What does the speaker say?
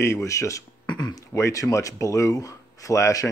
Was just way too much blue flashing.